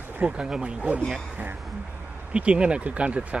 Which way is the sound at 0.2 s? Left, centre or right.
Centre.